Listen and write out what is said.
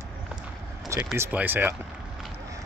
Check this place out.